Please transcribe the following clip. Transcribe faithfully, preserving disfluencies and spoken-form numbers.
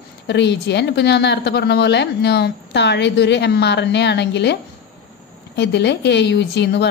region. ഇപ്പം ഞാൻ നേരത്തെ പറഞ്ഞ പോലെ താഴെ ഇതൊരു M R N A ആണെങ്കിൽ ഇതിൽ A U G എന്ന്.